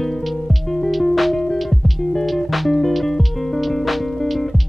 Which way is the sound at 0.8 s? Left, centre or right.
Centre.